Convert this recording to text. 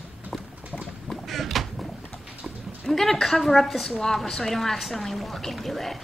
I'm going to cover up this lava so I don't accidentally walk into it.